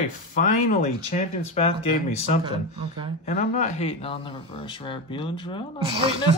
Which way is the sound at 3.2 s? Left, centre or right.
Left.